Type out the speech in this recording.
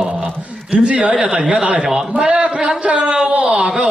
嘛？點知有一日突然間打嚟就話唔係啊，佢肯唱啦！哇！嗰個。